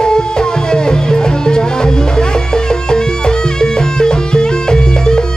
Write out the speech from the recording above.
Jarayu.